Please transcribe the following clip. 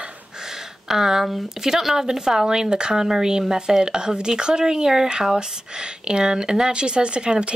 If you don't know, I've been following the KonMari method of decluttering your house, and in that she says to kind of